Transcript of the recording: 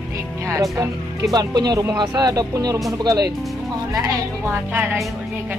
Rakan kiban peue nyoe rumoh asai ataupun nyoe rumoh neupeugah laén? Rumoh laén, rumoh asai rayeuk lé ka